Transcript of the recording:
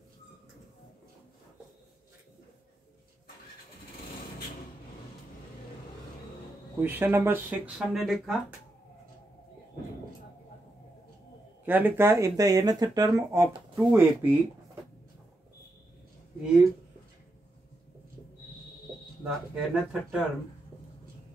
Question number 6 हमने लिखा, क्या लिखा है? If the nth term of 2AP, if the nth term